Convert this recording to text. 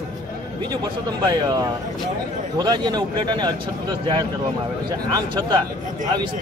બીજું પરસોત્તમભાઈ, ધોરાજી અને ઉપલેટાને અછતગ્રસ્ત જાહેર કરવામાં આવેલા છે, આમ છતાં આ વિસ્તાર.